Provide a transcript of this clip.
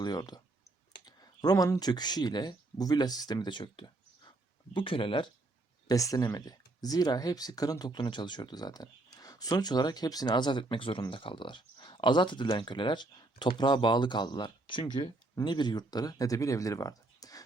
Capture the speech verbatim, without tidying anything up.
Alıyordu. Roma'nın çöküşü ile bu villa sistemi de çöktü. Bu köleler beslenemedi. Zira hepsi karın tokluğuna çalışıyordu zaten. Sonuç olarak hepsini azat etmek zorunda kaldılar. Azat edilen köleler toprağa bağlı kaldılar. Çünkü ne bir yurtları ne de bir evleri vardı.